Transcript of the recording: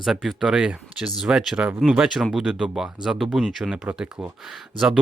За півтори чи з вечора, ну, вечором буде доба. За добу нічого не протекло. За добу.